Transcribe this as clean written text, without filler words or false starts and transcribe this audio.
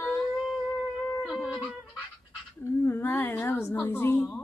My, that was noisy.